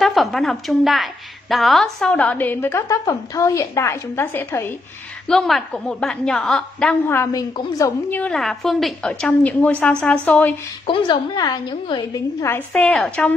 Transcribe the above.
Tác phẩm văn học trung đại. Đó, sau đó đến với các tác phẩm thơ hiện đại, chúng ta sẽ thấy gương mặt của một bạn nhỏ đang hòa mình cũng giống như là Phương Định ở trong Những ngôi sao xa xôi, cũng giống là những người lính lái xe ở trong.